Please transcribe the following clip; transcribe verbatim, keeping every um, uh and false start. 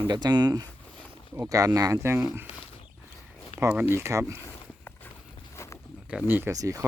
เดี๋ยวจัง โอกาสหน้าจัง พ้อกันอีกครับ โอกาสนี้ก็สิขอ